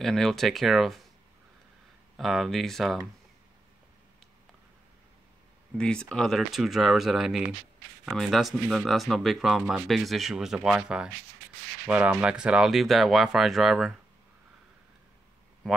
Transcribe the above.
And it'll take care of these other two drivers that I need. I mean, that's no big problem. My biggest issue was the Wi-Fi. But like I said, I'll leave that Wi-Fi driver.